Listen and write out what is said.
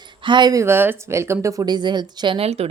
Hi viewers, welcome to Food is Health channel. Today.